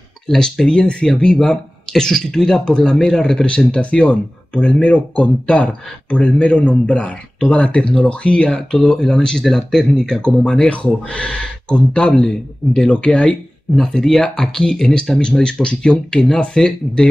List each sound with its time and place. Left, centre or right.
0.3 s speech: centre
3.4 s a man's voice: left
10.7 s speech: left
11.1 s a man's voice: left
12.1 s speech: centre
12.8 s a man's voice: left
13.7 s a man's voice: centre